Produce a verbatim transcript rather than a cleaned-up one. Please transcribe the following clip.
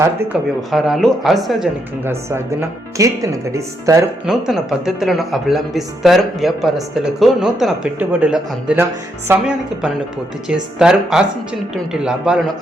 ఆర్థిక వ్యవహారాలు ఆశాజనకంగా సాగున. కీర్తిని గడిస్తారు. నూతన పద్ధతులను అవలంబిస్తారు. వ్యాపారస్తులకు నూతన పెట్టుబడుల అందున. సమయానికి పనులు పూర్తి చేస్తారు. ఆశించినటువంటి లాభాలను.